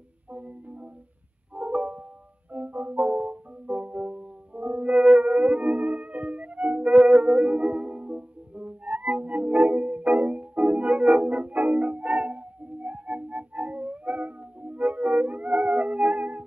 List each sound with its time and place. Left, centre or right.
0.3 s music: right